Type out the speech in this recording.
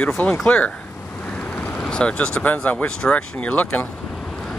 Beautiful and clear. So it just depends on which direction you're looking.